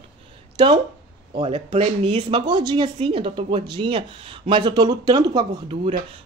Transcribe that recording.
Então, olha, pleníssima, gordinha assim, ainda tô gordinha, mas eu tô lutando com a gordura.